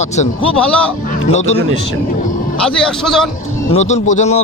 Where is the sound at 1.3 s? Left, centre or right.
Centre.